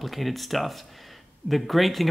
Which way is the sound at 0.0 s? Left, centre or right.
Centre.